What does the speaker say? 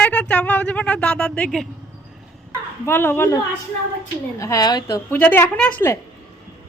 করছে, আমি ভাবছি মনে হয় দাদার দেখে। বলো বলো। হ্যাঁ ওই তো পূজা দি এখনই আসলে?